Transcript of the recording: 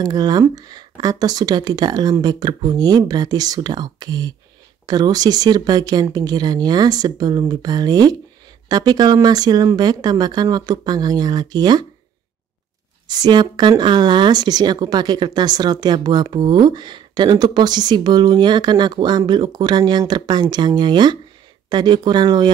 Tenggelam atau sudah tidak lembek berbunyi, berarti sudah oke. Terus sisir bagian pinggirannya sebelum dibalik. Tapi kalau masih lembek, tambahkan waktu panggangnya lagi ya. Siapkan alas, di sini aku pakai kertas roti abu-abu. Dan untuk posisi bolunya akan aku ambil ukuran yang terpanjangnya ya. Tadi ukuran loyang.